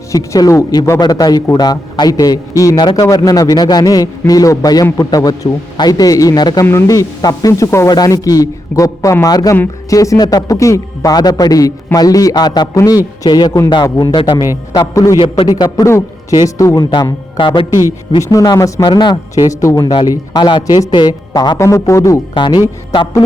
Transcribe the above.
శిక్షలు ఇవ్వబడతాయి కూడా. అయితే ఈ నరక వర్ణన వినగానే మీలో భయం పుట్టవచ్చు. అయితే ఈ నరకం నుండి తప్పించుకోవడానికి గొప్ప మార్గం చేసిన తప్పుకి బాధపడి మళ్ళీ ఆ తప్పుని చేయకుండా ఉండటమే. తప్పులు ఎప్పటికప్పుడు చేస్తూ ఉంటాం కాబట్టి విష్ణునామ స్మరణ చేస్తూ ఉండాలి. అలా చేస్తే పాపము పోదు, కానీ తప్పులు